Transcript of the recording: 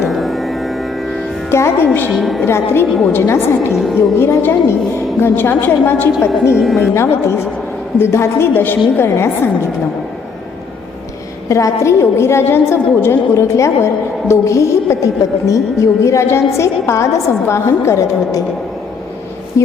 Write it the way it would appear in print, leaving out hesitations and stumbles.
त्या दिवशी रात्री भोजनासाठी योगीराजांनी घनश्याम शर्माची पत्नी मैनावतीस दुधातली दशमी करण्यास सांगितलं. रात्री योगीराजांचं भोजन उरकल्यावर दोघेही पती पत्नी योगीराजांचे पाद संवाहन करत होते.